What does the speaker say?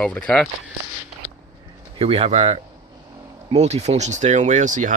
Over the car. Here we have our multi-function steering wheel, so you